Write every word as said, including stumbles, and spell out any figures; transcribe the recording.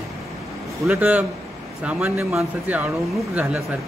उलट सामान्य माणसाची अडवणूक झाल्यासारखी.